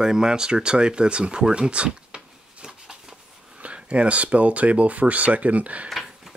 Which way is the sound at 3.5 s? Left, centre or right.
Right.